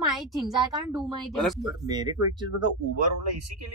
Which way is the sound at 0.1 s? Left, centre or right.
Centre.